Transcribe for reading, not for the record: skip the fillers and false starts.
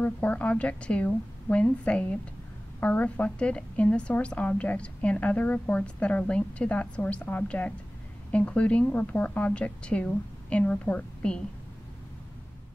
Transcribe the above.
Report Object 2, when saved, are reflected in the source object and other reports that are linked to that source object, including Report Object 2 in Report B.